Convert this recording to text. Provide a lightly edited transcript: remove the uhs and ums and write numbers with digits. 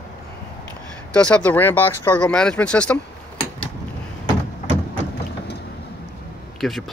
It does have the Rambox cargo management system. Gives you